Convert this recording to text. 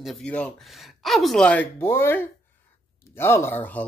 If you don't. I was like, boy, y'all are